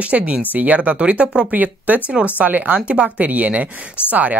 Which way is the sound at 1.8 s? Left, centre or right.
Right.